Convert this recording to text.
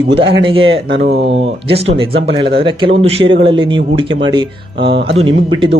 ಉದಾಹರಣೆಗೆ ನಾನು ಜಸ್ಟ್ ಒಂದು ಎಕ್ಸಾಂಪಲ್ ಹೇಳೋದಾದ್ರೆ, ಕೆಲವೊಂದು ಷೇರುಗಳಲ್ಲಿ ನೀವು ಹೂಡಿಕೆ ಮಾಡಿ, ಅದು ನಿಮಗೆ ಬಿಟ್ಟಿದ್ದು.